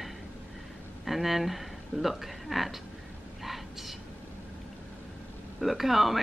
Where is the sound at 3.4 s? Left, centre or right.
Centre.